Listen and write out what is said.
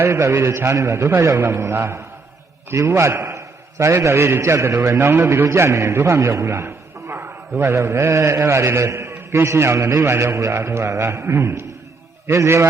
ရေးသောက်ရေးတွေခြားနေတာဒုက္ခရောက်လာမို့လား။ဒီဘဝစားရေးသောက်ရေးတွေကြက်တယ်လို့ပဲနောင်လည်းဒီလိုကြက်နေရင်ဒုက္ခမရောက်ဘူးလား။ဒုက္ခရောက်တယ်။အဲ့ဒါတွေလည်းကင်းရှင်းအောင်လည်းနိဗ္ဗာန်ရောက်ဖို့အားထုတ်ရတာ။ဣဇေဝ။